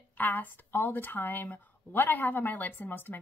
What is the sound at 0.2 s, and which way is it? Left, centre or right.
A woman's voice, left.